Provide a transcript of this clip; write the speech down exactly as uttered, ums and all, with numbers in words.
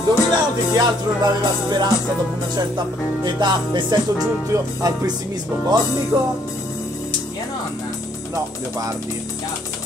Indovinate chi altro non aveva speranza dopo una certa età, essendo giunto al pessimismo cosmico? Mia nonna. No, Leopardi. Cazzo.